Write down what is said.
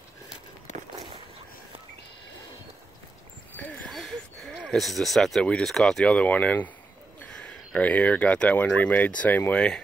This is the set that we just caught the other one in. Right here, got that one remade same way.